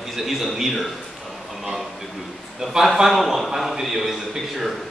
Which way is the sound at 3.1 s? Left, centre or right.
Centre.